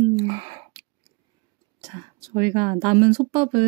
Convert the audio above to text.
자, 저희가 남은 솥밥을.